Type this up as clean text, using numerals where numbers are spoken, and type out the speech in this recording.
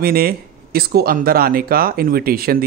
ने इसको अंदर आने का इनविटेशन दिया।